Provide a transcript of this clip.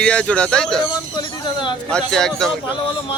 জোড়া, তাই তো? A1 quality দাদা আজকে। আচ্ছা, একদম, একদম। ভালো ভালো।